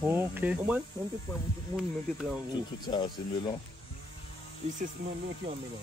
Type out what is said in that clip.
Ok. Ou konprann? Mwen te pran pou tout moun, mwen te pran pou. Tout sa yo se melon? E se men ki an melon.